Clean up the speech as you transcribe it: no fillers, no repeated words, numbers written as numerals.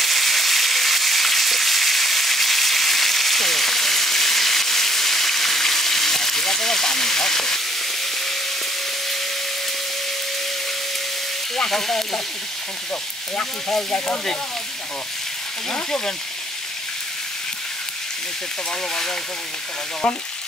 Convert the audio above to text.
নিচেরটা ভালো ভাজা হয়েছে, উপরেরটা ভাজা।